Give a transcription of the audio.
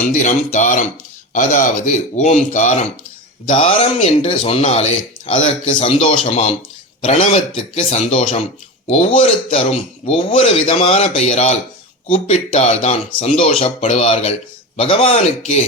மந்திரம் தாரம், அதாவது ஓம்காரம். தாரம் என்று சொன்னாலே அதற்கு சந்தோஷமாம், பிரணவத்துக்கு சந்தோஷம். ஒவ்வொருத்தரும் ஒவ்வொரு விதமான பெயரால் கூப்பிட்டால்தான் சந்தோஷப்படுவார்கள். பகவானுக்கே.